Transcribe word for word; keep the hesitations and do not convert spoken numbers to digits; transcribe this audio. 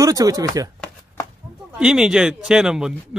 그렇죠, 그렇죠, 그렇죠. 이미 이제 쟤는 뭐.